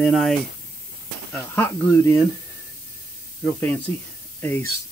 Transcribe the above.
Then I hot glued in, real fancy, a